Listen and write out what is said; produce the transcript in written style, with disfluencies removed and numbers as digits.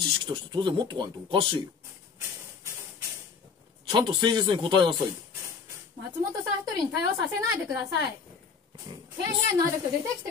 知識として当然持っとかないとおかしいよ。ちゃんと誠実に答えなさいよ。松本さん一人に対応させないでください。権限のある人出てきて。